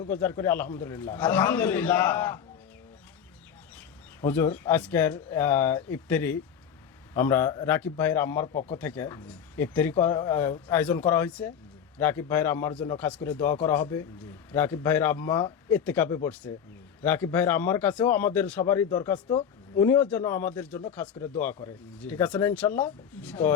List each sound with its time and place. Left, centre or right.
0.1 s speech: centre
3.8 s speech: centre